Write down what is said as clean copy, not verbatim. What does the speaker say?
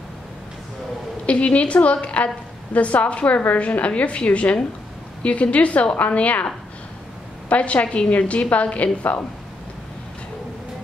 If you need to look at the software version of your Fusion, you can do so on the app by checking your debug info.